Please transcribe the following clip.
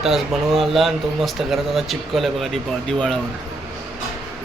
तास बनवून आणला आणि तो मस्त घरात आता चिपकवलाय बघा दिवाळावर.